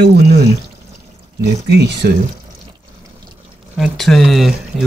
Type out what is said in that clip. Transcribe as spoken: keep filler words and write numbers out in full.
새우는 네, 꽤 있어요. 하여튼.